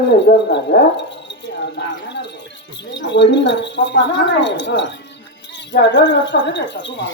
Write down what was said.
नाही जमणार हं? वडील ना. पप्पा नाही. ज्यादा कसं भेटता तुम्हाला?